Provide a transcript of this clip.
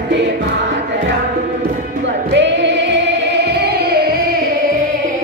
Mataram, Vande.